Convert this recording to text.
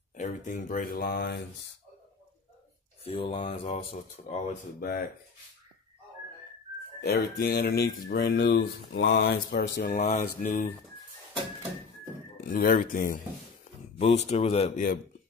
Everything braided lines. Fuel lines also all the way to the back. Everything underneath is brand new. Lines, power steering lines, new everything. Booster was up, yeah.